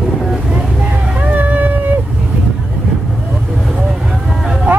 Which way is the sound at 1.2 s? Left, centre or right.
Right.